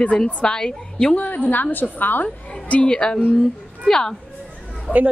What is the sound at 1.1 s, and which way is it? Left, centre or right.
A woman's voice, left.